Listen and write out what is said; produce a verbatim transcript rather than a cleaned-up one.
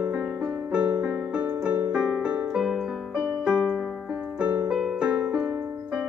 (no speech)